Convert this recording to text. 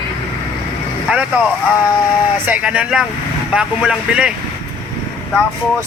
Ano to? Second hand lang. Bago mo lang bili. Tapos,